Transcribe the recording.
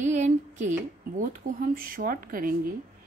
and K both को हम short करेंगे।